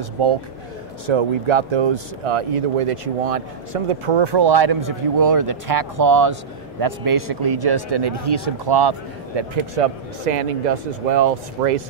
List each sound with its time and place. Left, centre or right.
1.0 s speech: right
10.3 s speech: right